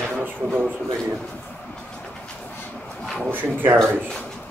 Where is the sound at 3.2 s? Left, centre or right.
Right.